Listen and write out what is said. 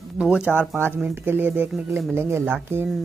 2-4-5 minute के लिए देखने के लिए मिलेंगे, लेकिन।